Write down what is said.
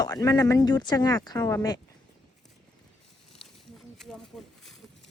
มันน่ะมันหยุดชะงักเฮาว่าแม่ เตรียมคน